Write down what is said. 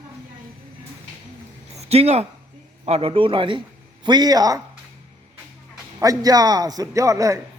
จริงเหรออ๋อเดี๋ยวดูหน่อยดิฟรีเหรอ อัยยาสุดยอดเลย